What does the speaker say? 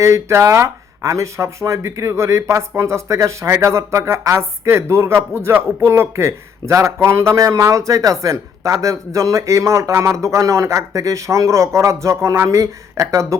এইটা আমি সবসময় বিক্রি করি 55 থেকে 60 হাজার টাকা। আজকে দুর্গা পূজা উপলক্ষে যারা কম দামে মাল চাইতেছেন তাদের জন্য এই মালটা আমার দোকানে অনেক আগ থেকে সংগ্রহ করা। যখন আমি একটা